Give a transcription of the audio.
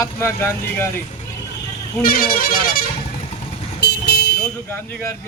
మహాత్మా గాంధీ గారి పుణ్యం ద్వారా ఈరోజు గాంధీ గారి.